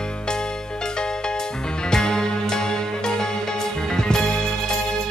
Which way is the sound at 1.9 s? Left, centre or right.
Centre.